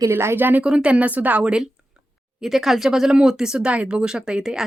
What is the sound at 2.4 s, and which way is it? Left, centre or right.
Speech, centre.